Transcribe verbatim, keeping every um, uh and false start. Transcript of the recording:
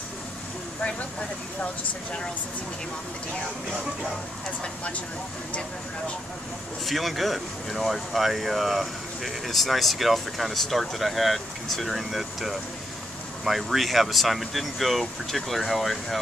Brian, how good have you felt just in general since you came off the D L? Has been much of a dip in production. Feeling good. You know, I, I uh, it's nice to get off the kind of start that I had, considering that uh, my rehab assignment didn't go particularly how I how.